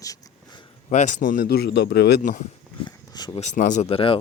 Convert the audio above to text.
Весну не дуже добре видно, що весна за дерева.